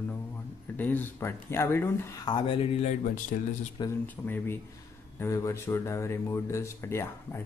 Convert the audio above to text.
Know what it is, but yeah, we don't have LED light, but still this is present, so maybe developer should have removed this. But yeah,